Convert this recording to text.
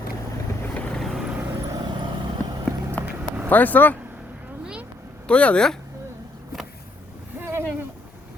다 했어? 아니. 또 해야 돼? 응.